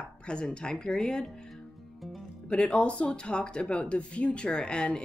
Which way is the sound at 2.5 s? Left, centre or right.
Left.